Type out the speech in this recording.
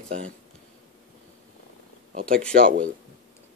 I'll take a shot with it.